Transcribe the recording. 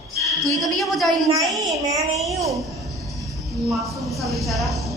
तू ही तो नहीं है वो जाहिल इंसान? नहीं, मैं नहीं हूँ। मासूम सा बेचारा।